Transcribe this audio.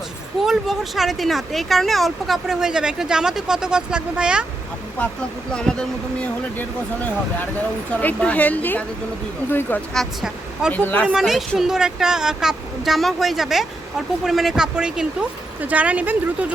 ফুল বহর 3.5 হাত, এই কারণে অল্প কাপড়ে হয়ে যাবে। একটা জামাতে কত গজ লাগবে ভাইয়া? আপনি পাতলা পুতলা আমাদের মতো মেয়ে হলে 1.5 গজ হলেই হবে, আর যারা উঁচা একটু হেলদি তাদের জন্য 2 গজ। 2 গজ। আচ্ছা, অল্প পরিমাণে সুন্দর একটা জামা হয়ে যাবে অল্প পরিমাণে কাপড়ে কিন্তু। তো যারা নেবেন দ্রুত।